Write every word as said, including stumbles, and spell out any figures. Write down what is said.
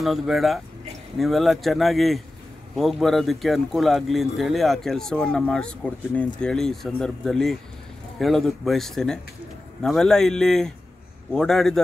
ಅನ್ನೋದು ಬೇಡ, ನೀವೆಲ್ಲ ಚೆನ್ನಾಗಿ ಹೋಗಿ ಬರೋದಕ್ಕೆ ಅನುಕೂಲ ಆಗಲಿ ಅಂತೇಳಿ ಆ ಕೆಲಸವನ್ನು ಮಾಡಿಸ್ಕೊಡ್ತೀನಿ ಅಂತೇಳಿ ಈ ಸಂದರ್ಭದಲ್ಲಿ ಹೇಳೋದಕ್ಕೆ ಬಯಸ್ತೇನೆ. ನಾವೆಲ್ಲ ಇಲ್ಲಿ ಓಡಾಡಿದ.